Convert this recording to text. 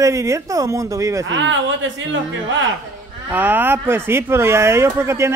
De vivir, todo el mundo vive sin. Ah, vos decís los que va. Ah, pues sí, pero ya ellos porque tienen.